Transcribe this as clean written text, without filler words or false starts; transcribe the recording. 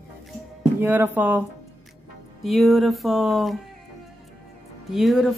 Beautiful, beautiful, beautiful.